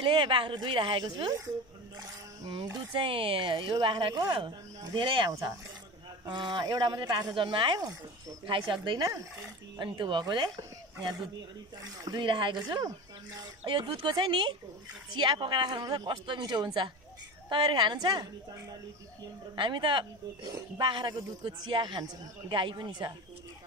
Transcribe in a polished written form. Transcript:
ले बाख्रा दुहिराखेको छु। दुध चाहिँ यो बाख्राको धेरै आउँछ। एउटा मात्रै पाठो जन्मायो, खाइसक्दैन। अनि त्यो भएकोले यहाँ दुध दुहिराखेको छु। यो दुधको चाहिँ नि चिया पकाएर खानुपर्छ, कस्तो मिठो हुन्छ। तपाईँहरू खानुहुन्छ? हामी त बाख्राको दुधको चिया खान्छौँ, गाई पनि छ।